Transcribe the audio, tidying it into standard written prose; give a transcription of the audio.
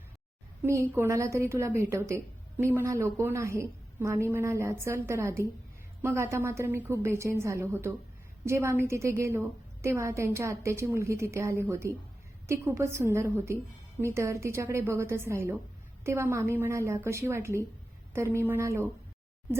मी कोणाला तरी तुला भेटवते. मी म्हणालो, कोण आहे? मामी म्हणाल्या, चल तर आधी. मग आता मात्र मी खूप बेचैन झालो होतो. जेव्हा आम्ही तिथे गेलो तेव्हा त्यांच्या आत्याची मुलगी तिथे आली होती. ती खूपच सुंदर होती. मी तर तिच्याकडे बघतच राहिलो. तेव्हा मामी म्हणाल्या, कशी वाटली? तर मी म्हणालो.